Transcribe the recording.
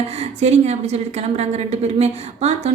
சரிங்க அப்படின்னு சொல்லிட்டு கிளம்புறாங்க ரெண்டு பேருமே. பார்த்தோன்னே.